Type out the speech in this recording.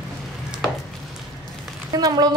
നമ്മളൊന്ന്